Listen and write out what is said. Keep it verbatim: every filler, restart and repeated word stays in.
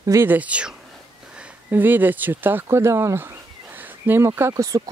Vidjet ću. Vidjet ću, tako da ono, da imamo kako su.